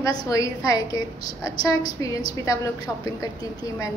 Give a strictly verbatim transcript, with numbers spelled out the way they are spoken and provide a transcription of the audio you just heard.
बस वही था कि अच्छा एक्सपीरियंस भी था, वो लोग शॉपिंग करती थी, मैं।